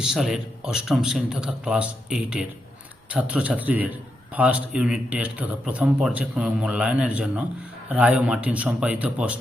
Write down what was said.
সালের অষ্টম শ্রেণী তথা ক্লাস 8-এর ছাত্রছাত্রীদের first unit test তথা প্রথম পর্যায়ক্রমিক মূল্যায়নের জন্য রায় ও মার্টিন সম্পাদিত প্রশ্ন।